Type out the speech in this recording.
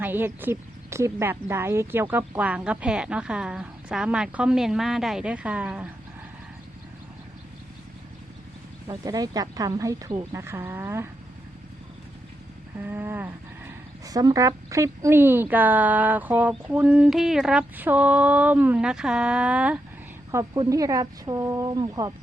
ให้เฮ็ดคลิปแบบใดเกี่ยวกับกวางกับแพะเนาะค่ะ สามารถคอมเมนต์มาได้ด้วยค่ะ เราจะได้จัดทำให้ถูกนะคะ ค่ะ สำหรับคลิปนี้ก็ขอบคุณที่รับชมนะคะ ขอบคุณที่รับชมขอบ